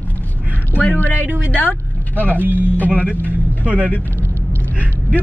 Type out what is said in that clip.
What would I do without? Tau nggak? Temen Adit, temen Adit. Dia.